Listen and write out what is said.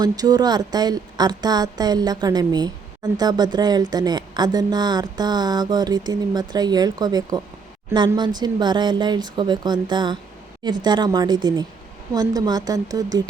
ಒಂಚೂರು ಅರ್ಥ ಆಗ್ತಾ ಇಲ್ಲ ಕಣಮ್ಮಿ ಅಂತ ಭದ್ರ ಹೇಳ್ತಾನೆ. ಅದನ್ನು ಅರ್ಥ ಆಗೋ ರೀತಿ ನಿಮ್ಮ ಹತ್ರ ಹೇಳ್ಕೋಬೇಕು, ನನ್ನ ಮನಸ್ಸಿನ ಭಾರ ಎಲ್ಲ ಇಳಿಸ್ಕೋಬೇಕು ಅಂತ ನಿರ್ಧಾರ ಮಾಡಿದ್ದೀನಿ. ಒಂದು ಮಾತಂತೂ ದಿಟ.